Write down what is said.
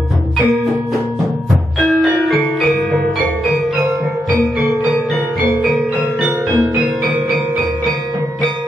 (no speech)